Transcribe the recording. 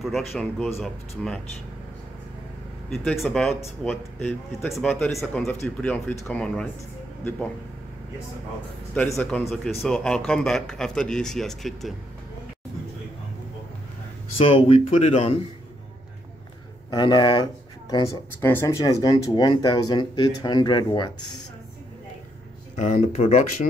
Production goes up to match. It takes about 30 seconds after you put it on for it to come on, right? Dipo? Yes, about that. 30 seconds, okay. So I'll come back after the AC has kicked in. So we put it on, and our consumption has gone to 1,800 watts. And the production